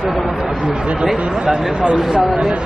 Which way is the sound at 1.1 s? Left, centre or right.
Right.